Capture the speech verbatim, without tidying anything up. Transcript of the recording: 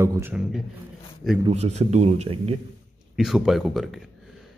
हो जाएंगे, एक दूसरे से दूर हो जाएंगे इस उपाय को करके।